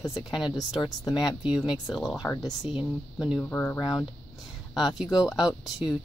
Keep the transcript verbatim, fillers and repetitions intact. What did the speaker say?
'Cause it kinda distorts the map view, makes it a little hard to see and maneuver around. Uh, if you go out to